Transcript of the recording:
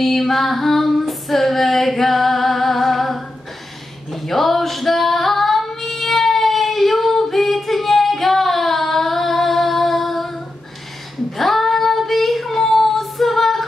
Imam svega, još da mi je ljubit njega, dala bih mu svaku.